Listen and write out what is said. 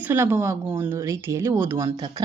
ಸುಲಭವಾಗುವ ಒಂದು ರೀತಿಯಲ್ಲಿ ಓದುವಂಥ.